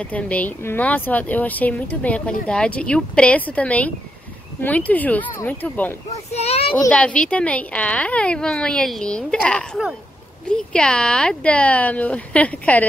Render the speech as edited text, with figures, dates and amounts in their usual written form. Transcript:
Também. Nossa, eu achei muito bem a qualidade e o preço também muito justo, muito bom. O Davi também. Ai, mamãe é linda. Obrigada, meu cara.